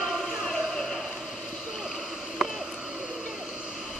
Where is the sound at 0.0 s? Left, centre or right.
Centre.